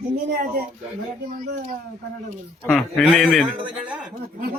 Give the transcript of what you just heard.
ಹಿಂದಿನೇ ಅದೇ, ಮರಾಠಿ ಬಂದು ಕನ್ನಡ ಬಂದು. ಹಿಂದಿ, ಹಿಂದಿ, ಹಿಂದಿ.